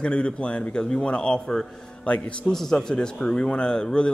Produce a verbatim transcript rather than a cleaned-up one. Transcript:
Gonna be the plan because we wanna offer like exclusive stuff to this crew. We wanna really